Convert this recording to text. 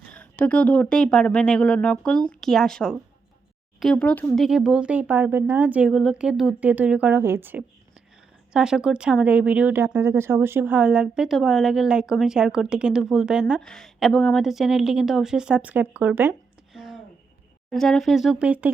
তো কেউ ধরতেই পারবে না এগুলো নকল কি আসল। কেউ প্রথম থেকে বলতেই পারবে না যে এগুলোকে দুধ দিয়ে তৈরি করা হয়েছে। তো আশা করছি আমাদের এই ভিডিওটি আপনাদের কাছে অবশ্যই ভালো লাগবে। তো ভালো লাগলে like, comment, share করতে কিন্তু ভুলবেন না এবং আমাদের চ্যানেলটি কিন্তু অবশ্যই সাবস্ক্রাইব করবেন। যারা ফেসবুক পেজ থেকে।